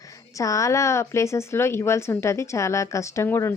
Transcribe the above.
చాలా ప్లేసెస్లో ఇవ్వాల్సి ఉంటుంది, చాలా కష్టం కూడా.